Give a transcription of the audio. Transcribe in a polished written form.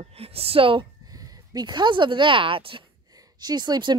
So because of that, she sleeps in